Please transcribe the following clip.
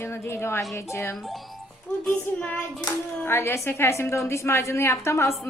Değil o Alya'cığım. Bu diş macunu. Alya Şeker şimdi onun diş macunu yaptı ama aslında.